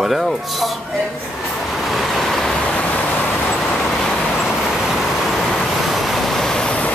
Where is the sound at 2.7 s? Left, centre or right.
Left.